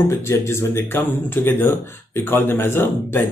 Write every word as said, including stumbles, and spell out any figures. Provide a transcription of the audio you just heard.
Judges, when they come together, we call them as a bench.